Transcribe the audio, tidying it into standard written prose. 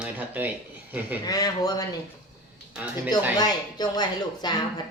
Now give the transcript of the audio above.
น้อยทอดเต้ย หัวมันนี่ เอาให้แม่ จงไว้ จงไว้ให้ลูกสาวผัด